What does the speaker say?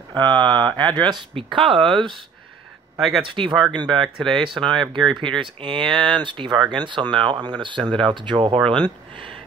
Address because I got Steve Hargan back today, so now I have Gary Peters and Steve Hargan. So now I'm going to send it out to Joel Horlen.